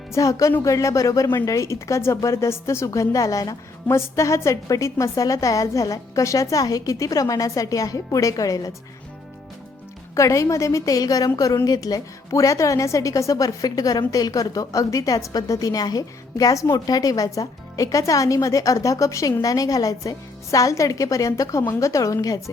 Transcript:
झाकण उघडल्याबरोबर मंडळी इतका जबरदस्त सुगंध आला ना, मस्त हा चटपटीत मसाला तयार झाला. कशाचा आहे, किती प्रमाणासाठी आहे पुढे कळेलच. कढईमध्ये मी तेल गरम करून घेतलंय. पुऱ्या तळण्यासाठी कसं परफेक्ट गरम तेल करतो अगदी त्याच पद्धतीने आहे. गॅस मोठा ठेवायचा. एका चाळणीमध्ये अर्धा कप शेंगदाणे घालायचे. साल तडकेपर्यंत खमंग तळून घ्यायचे.